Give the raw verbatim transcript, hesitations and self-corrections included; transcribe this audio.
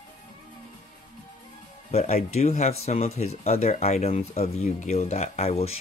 But I do have some of his other items of Yu-Gi-Oh! That I will show.